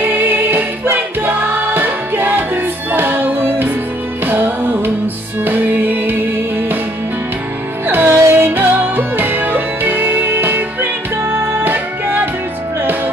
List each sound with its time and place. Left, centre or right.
0.0 s choir: right
4.3 s music: right
7.8 s music: right